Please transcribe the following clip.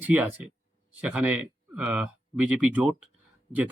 আছে সেখানে বিজেপি জোট। যে।